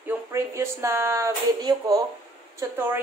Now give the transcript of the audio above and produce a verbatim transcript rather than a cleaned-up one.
Yung previous na video ko, tutorial.